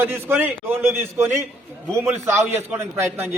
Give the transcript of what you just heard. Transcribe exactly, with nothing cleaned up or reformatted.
తీసుకొని, లోన్లు తీసుకొని భూములు సాగు చేసుకోవడానికి ప్రయత్నం.